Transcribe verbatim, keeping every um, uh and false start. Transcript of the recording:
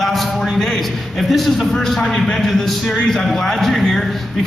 Last forty days. If this is the first time you've been to this series, I'm glad you're here.